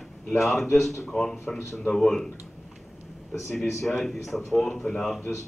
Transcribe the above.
Largest conference in the world. The CBCI is the fourth largest